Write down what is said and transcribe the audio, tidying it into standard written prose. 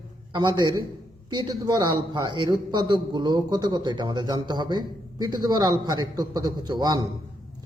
আমাদের P to the power alpha এর উৎপাদকগুলো কত কত, এটা আমাদের জানতে হবে। P to the পাওয়ার আলফার একটা উৎপাদক হচ্ছে ওয়ান।